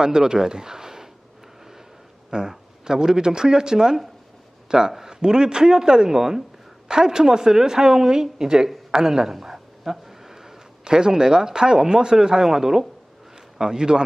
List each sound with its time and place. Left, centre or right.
0.0 s speech: centre
2.3 s a woman's voice: centre